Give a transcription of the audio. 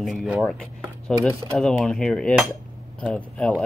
New York. So this other one here is of LA.